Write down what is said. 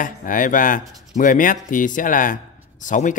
Đấy, và 10 m thì sẽ là 60k.